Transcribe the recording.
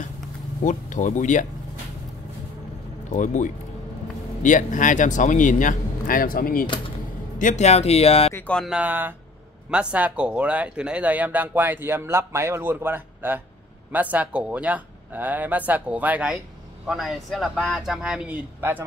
Hút thổi bụi điện. Thổi bụi điện 260.000 nhá, 260.000. Tiếp theo thì cái con massage cổ đấy, từ nãy giờ em đang quay thì em lắp máy vào luôn các bác này. Đây, massage cổ nhá. Đấy, massage cổ vai gáy. Con này sẽ là 320.000, 320.